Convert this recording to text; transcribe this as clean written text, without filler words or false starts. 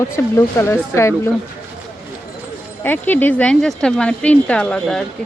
হচ্ছে blue colour, sky blue, একই design, just মানে প্রিন্টটা আলাদা আর কি।